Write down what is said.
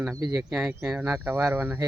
બીજે ક્યાંય ક્યાંય નાકા વારવાના છે.